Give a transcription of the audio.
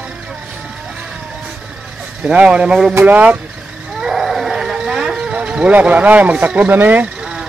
Kinawa na magulog bulak. Bulak, wala na, magtaklob na ni.